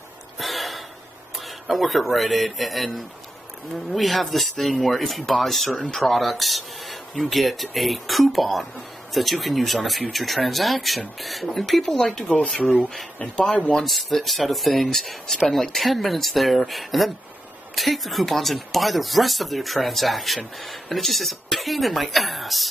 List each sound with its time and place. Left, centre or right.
0.4 s gasp: centre
1.4 s speech: centre
5.7 s speech: centre
13.4 s speech: left
13.8 s speech: centre